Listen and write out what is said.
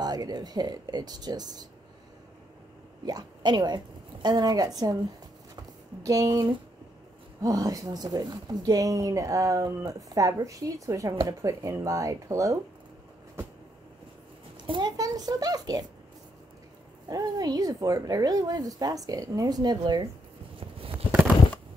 Prerogative hit. It's just, yeah. Anyway, and then I got some Gain, oh, it smells so good. Gain fabric sheets, which I'm going to put in my pillow. And then I found this little basket. I don't know what I'm going to use it for, but I really wanted this basket. And there's Nibbler.